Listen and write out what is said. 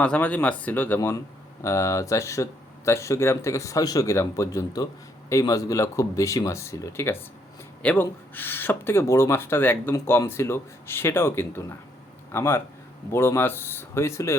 মাঝামাঝি মাছ ছিল, যেমন 400 গ্রাম থেকে 600 গ্রাম পর্যন্ত এই মাছগুলো খুব বেশি মাছ ছিল, ঠিক আছে। এবং সবথেকে বড়ো মাছটা যে একদম কম ছিল সেটাও কিন্তু না। আমার বড়ো মাছ হয়েছিল।